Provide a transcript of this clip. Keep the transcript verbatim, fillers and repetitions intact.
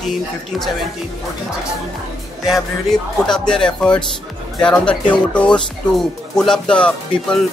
fifteen seventeen, fourteen sixteen. They have really put up their efforts. They are on the toes to pull up the people.